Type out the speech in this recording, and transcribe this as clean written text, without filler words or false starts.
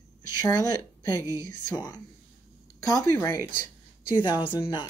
Charlotte Peggy Swann. Copyright 2009.